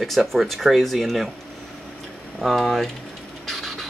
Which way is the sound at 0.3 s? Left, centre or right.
Centre.